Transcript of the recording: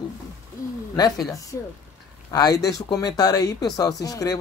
Né, filha? Isso. Aí deixa o comentário aí, pessoal. Se inscreva.